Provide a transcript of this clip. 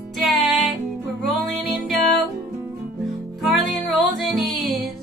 Dad, we're rolling in dough. Carlin rolls in his.